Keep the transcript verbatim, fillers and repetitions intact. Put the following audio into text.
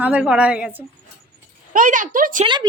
আমাদের করা হয়ে গেছে। ওই দেখ তোর ছেলে।